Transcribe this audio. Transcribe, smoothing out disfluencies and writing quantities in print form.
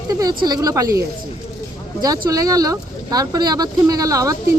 দেখতে পেয়ে ছেলেগুলো পালিয়ে গেছে, যা চলে গেল। তারপরে আবার থেমে গেল, আবার তিন।